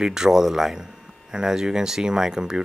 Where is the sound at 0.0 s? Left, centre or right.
Centre.